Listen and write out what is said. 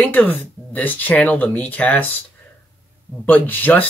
Think of this channel, the MeeCast, but just